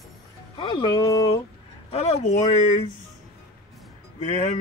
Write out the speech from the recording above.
Hello. Hello, boys. They have